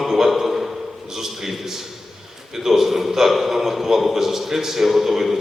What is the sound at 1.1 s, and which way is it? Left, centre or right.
A man's voice, centre.